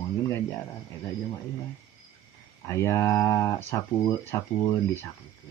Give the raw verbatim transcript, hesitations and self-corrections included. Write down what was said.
Mungkin ganjaran eta jelema ikhlas. Aya sapu sapueun disapukeun.